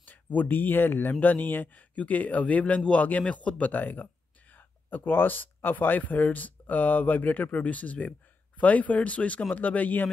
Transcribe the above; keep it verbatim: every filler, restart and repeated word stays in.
वो डी है, लैम्डा नहीं है, क्योंकि वेवलेंथ वो आगे हमें खुद बताएगा। Across a five hertz vibrator produces wave. Five hertz, तो इसका मतलब है ये हमें।